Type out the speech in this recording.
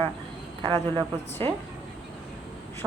খেলাধুলা করছে।